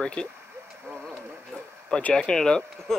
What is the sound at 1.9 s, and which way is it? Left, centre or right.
Speech, centre.